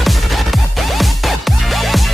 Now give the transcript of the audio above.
(no speech)